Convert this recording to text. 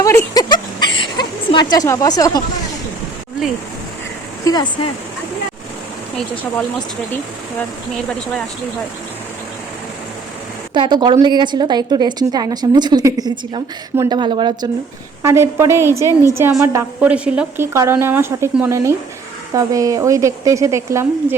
Smart চশমা, বসো। ঠিক আছে, হ্যাঁ। এই যে সব অলমোস্ট রেডি, এবার মেয়ের বাড়ি সবাই আসলেই হয়। তো এত গরম লেগে গেছিলো, তাই একটু রেস্ট নিতে আয়নার সামনে চলে এসেছিলাম মনটা ভালো করার জন্য। আর এরপরে এই যে নিচে আমার ডাক পড়েছিল, কী কারণে আমার সঠিক মনে নেই, তবে ওই দেখতে এসে দেখলাম যে।